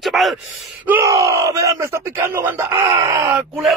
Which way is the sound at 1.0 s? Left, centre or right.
Right.